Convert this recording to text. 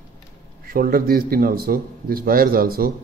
Solder these pin also, these wires also.